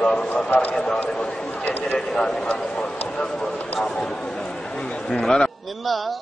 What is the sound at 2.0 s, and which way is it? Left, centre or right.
A man's voice, centre.